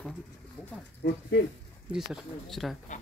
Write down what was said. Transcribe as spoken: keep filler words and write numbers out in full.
जी sir, चुरा।